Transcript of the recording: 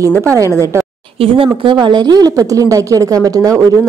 എന്ന് പറയണത് കേട്ടോ. ഇത് നമുക്ക് വളരെ എളുപ്പത്തിൽ ഉണ്ടാക്കിയെടുക്കാൻ പറ്റുന്ന ഒരു